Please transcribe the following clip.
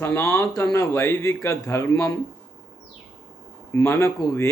సనాతన వైదిక ధర్మం మనకు.